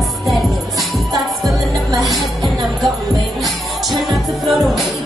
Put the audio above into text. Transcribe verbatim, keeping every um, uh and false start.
Stallions. Thoughts filling up my head and I'm going. Try not to float away.